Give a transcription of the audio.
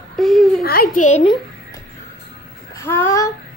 I did. Pa.